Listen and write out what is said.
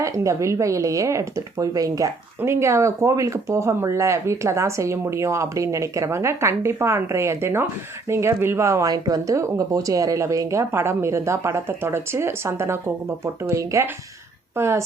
இந்த வில்வ இலையை எடுத்துகிட்டு போய் வைங்க. நீங்கள் கோவிலுக்கு போக முடியல, வீட்டில் தான் செய்ய முடியும் அப்படின்னு நினைக்கிறவங்க கண்டிப்பாக அன்றைய தினம் நீங்கள் வில்வா வாங்கிட்டு வந்து உங்கள் பூஜை அறையில் வைங்க. படம் இருந்தால் படத்தை தொடச்சி சந்தன குங்குமம் போட்டு வைங்க.